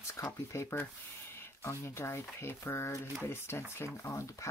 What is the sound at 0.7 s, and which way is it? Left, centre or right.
Speech, left.